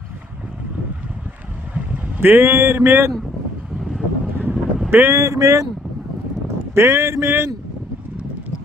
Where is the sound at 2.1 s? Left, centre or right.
Right.